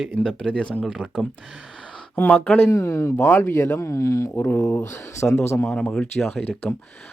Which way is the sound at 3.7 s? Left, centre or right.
Left.